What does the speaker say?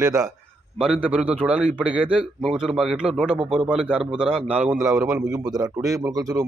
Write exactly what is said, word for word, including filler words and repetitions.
లేదా మరింత పెరుగుతుందో చూడాలి. ఇప్పటికైతే ములకలచెరువు మార్కెట్లో నూట ముప్పై రూపాయల నుంచి ఆరంభ ధర, నాలుగు వందల యాభై రూపాయలు ముగింపు ధర. టుడే ములకలచెరువు.